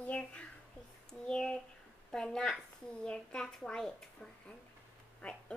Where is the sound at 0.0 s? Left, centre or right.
Left.